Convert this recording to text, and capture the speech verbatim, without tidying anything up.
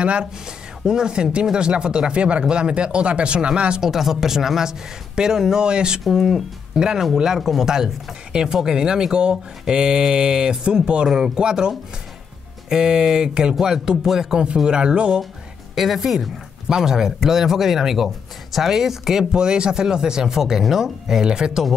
Ganar unos centímetros en la fotografía para que puedas meter otra persona más, otras dos personas más, pero no es un gran angular como tal. Enfoque dinámico, eh, zoom por cuatro, eh, que el cual tú puedes configurar luego. Es decir, vamos a ver, lo del enfoque dinámico. Sabéis que podéis hacer los desenfoques, ¿no? El efecto